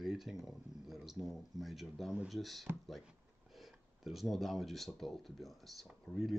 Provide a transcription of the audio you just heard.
There is no major damages, like there's no damages at all, to be honest. So really